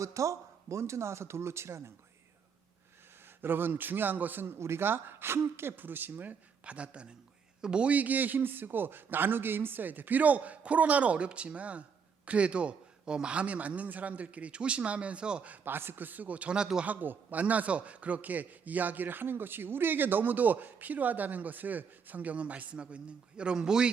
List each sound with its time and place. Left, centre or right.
0.0 s speech: right
3.4 s a man's voice: right
6.7 s a man's voice: centre
15.6 s a man's voice: right; by 16.8 s centre
16.8 s a man's voice: right; by 23.9 s centre